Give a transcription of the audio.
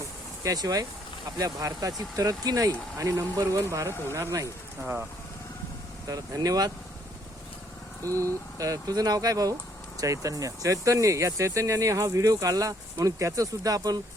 त्याशिवाय आपल्या भारताची तरक्की नाही आणि नंबर 1 भारत होणार नाही. तर धन्यवाद. तुझं नाव काय भाऊ? चैतन्य. चैतन्य. या चैतन्याने हा व्हिडिओ काढला म्हणून त्याचं सुद्धा आपण.